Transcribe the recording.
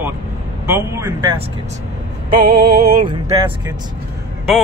Bowl and Baskets. Bowl and Baskets. Bowl.